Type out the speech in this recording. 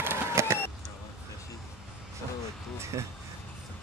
Fishy. So cool.